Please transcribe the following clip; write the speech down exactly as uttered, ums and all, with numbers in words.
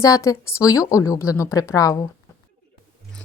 Взяти свою улюблену приправу.